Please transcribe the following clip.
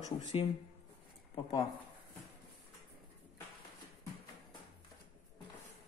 Що всім па-па.